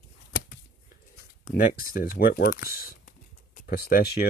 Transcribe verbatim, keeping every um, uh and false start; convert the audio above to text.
Next is Wetworks Pistachio.